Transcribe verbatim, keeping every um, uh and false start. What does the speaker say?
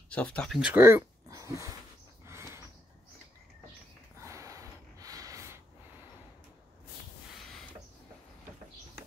Self-tapping screw.